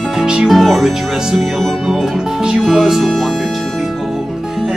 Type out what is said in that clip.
She wore a dress of yellow gold, she was a wonder to behold.